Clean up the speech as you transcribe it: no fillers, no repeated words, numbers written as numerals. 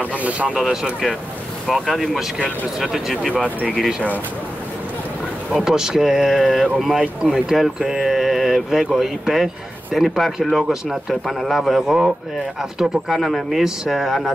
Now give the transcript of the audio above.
مردم نشان داده شد که واقعا این مشکل به صورت جدی باید پیگیری شود. Όπως και ο Μάικ Μιγκέλ και Βέγκο είπε, δεν υπάρχει λόγος να το επαναλάβω εγώ. Αυτό που κάναμε εμείς.